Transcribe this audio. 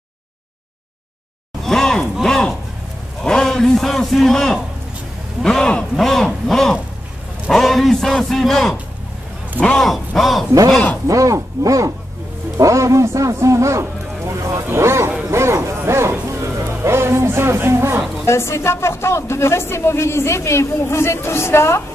Non, non, au licenciement. Non, non, non, au licenciement. Non, non, non, non, non, au licenciement. Non, non, non, au licenciement. C'est important de rester mobilisé, mais bon, vous êtes tous là.